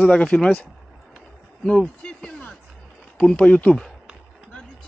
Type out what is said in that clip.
Dacă filmez? Nu. Ce filmați? Pun pe YouTube. Dar de ce?